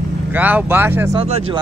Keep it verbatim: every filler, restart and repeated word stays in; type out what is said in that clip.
Carro baixo é só do lado de lá.